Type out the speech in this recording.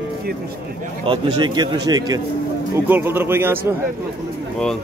62 72. Ukol qildirib qo'ygansizmi? Bo'ldi.